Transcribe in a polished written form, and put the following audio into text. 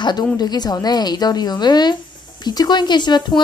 가동되기 전에 이더리움을 비트코인 캐시와